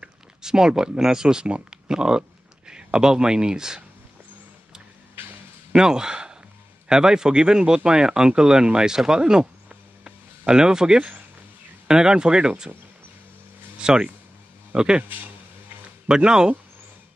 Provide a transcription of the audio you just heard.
Small boy, when I was so small, above my knees. Now, have I forgiven both my uncle and my stepfather? No. I'll never forgive, and I can't forget also. Sorry. Okay. But now,